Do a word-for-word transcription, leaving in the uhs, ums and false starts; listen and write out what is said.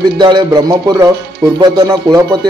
ବିଦ୍ୟାଳୟ ବ୍ରହ୍ମପୁରର ପୂର୍ବତନ କୁଳପତି।